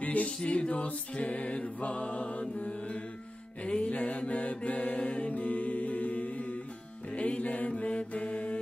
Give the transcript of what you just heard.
Geçti dost kervanı, eyleme beni, eyleme beni.